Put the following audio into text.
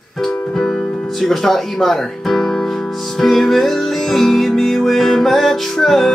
So you're going to start at E minor. Spirit, lead me where my trust.